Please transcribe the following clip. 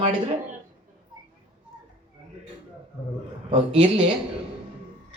ಮಾಡಿದ್ರೆ ಇರ್ಲಿ.